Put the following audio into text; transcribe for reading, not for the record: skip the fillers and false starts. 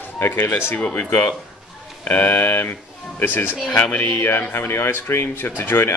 Okay, let's see what we've got. This is how many ice creams? You have to join it.